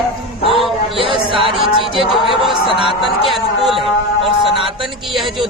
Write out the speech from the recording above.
तो यह सारी चीजें जो है वह सनातन के अनुकूल है और सनातन की यह जो